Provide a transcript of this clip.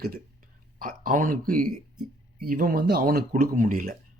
இருக்குது. அவனுக்கு இவன் வந்து அவனுக்கு கொடுக்க முடியல.